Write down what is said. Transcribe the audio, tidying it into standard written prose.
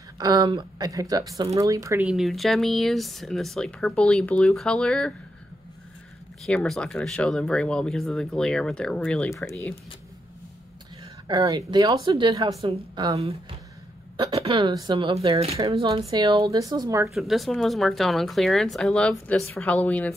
I picked up some really pretty new gemmies in this like purpley blue color. Camera's not going to show them very well because of the glare, but they're really pretty. All right, they also did have some of their trims on sale. This one was marked down on clearance. I love this for Halloween.